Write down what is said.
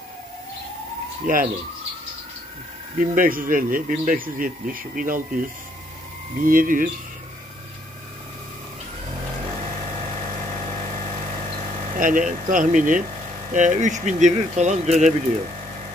Yani 1550, 1570, 1600, 1700, yani tahmini 3000 devir falan dönebiliyor.